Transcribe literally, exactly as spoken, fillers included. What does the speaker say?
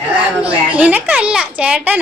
നിനക്കല്ല, ചേട്ടൻ.